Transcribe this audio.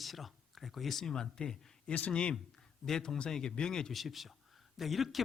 싫어. 그래서 예수님한테, 예수님, 내 동생에게 명해 주십시오. 내가 이렇게